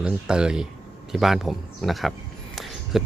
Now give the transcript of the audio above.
เรื่องเตยที่บ้านผมนะครับ คือ